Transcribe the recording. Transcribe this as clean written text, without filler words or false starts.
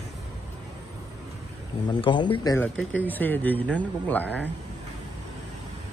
Mình cũng không biết đây là cái xe gì nữa, nó cũng lạ.